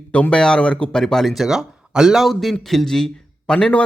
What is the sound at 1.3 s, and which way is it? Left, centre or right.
Speech, centre.